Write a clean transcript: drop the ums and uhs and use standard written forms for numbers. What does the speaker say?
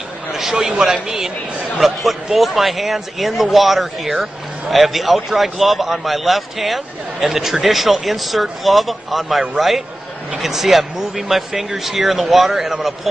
I'm going to show you what I mean. I'm going to put both my hands in the water here. I have the OutDry glove on my left hand and the traditional insert glove on my right. You can see I'm moving my fingers here in the water, and I'm going to pull